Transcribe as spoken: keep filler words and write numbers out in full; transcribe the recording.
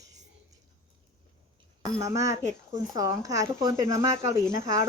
มาม่าเผ็ดคูณสองค่ะ ทุกคนเป็นมาม่าเกาหลีนะคะ